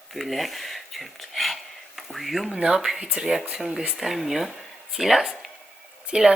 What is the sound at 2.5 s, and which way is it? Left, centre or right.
Speech, right.